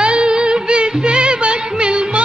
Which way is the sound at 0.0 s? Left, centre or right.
Right.